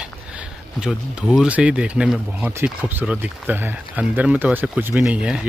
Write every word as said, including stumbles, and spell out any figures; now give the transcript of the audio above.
जो दूर से ही देखने में बहुत ही खूबसूरत दिखता है। अंदर में तो वैसे कुछ भी नहीं है।